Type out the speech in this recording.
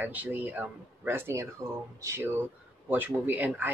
Essentially, resting at home, chill, watch movie, and I